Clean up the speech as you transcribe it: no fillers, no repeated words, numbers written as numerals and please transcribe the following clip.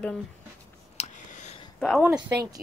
But I want to thank you.